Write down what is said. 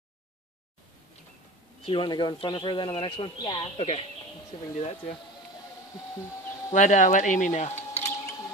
So you want to go in front of her then on the next one? Yeah. Okay. Let's see if we can do that too. Let Amy know.